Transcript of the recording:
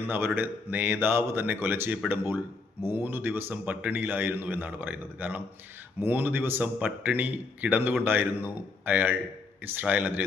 അവരുടെ നേതാവ് തന്നെ കൊല ചെയ്യപ്പെടുമ്പോൾ 3 ദിവസം പട്ടിണിയിലായിരുന്നു എന്നാണ് പറയുന്നത്. കാരണം 3 ദിവസം പട്ടിണി കിടന്നുകൊണ്ടായിരുന്നു അയാൾ ഇസ്രായേലിനെതിരെ.